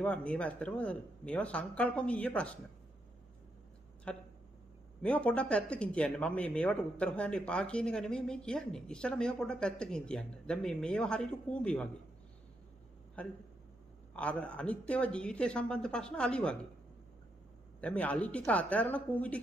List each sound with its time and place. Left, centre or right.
0.0 s speech: centre
4.1 s speech: centre
14.1 s speech: centre
17.7 s speech: centre